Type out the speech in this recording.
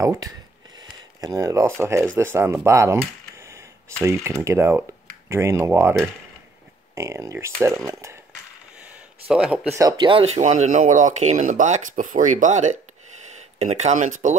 Out. And then it also has this on the bottom so you can get out, drain the water and your sediment. So I hope this helped you out. If you wanted to know what all came in the box before you bought it, in the comments below.